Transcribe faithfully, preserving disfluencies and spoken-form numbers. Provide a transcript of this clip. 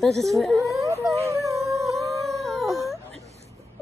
That is forever.